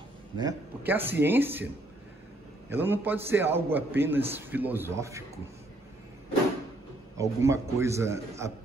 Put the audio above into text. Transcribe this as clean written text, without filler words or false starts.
Né? Porque a ciência, ela não pode ser algo apenas filosófico, alguma coisa.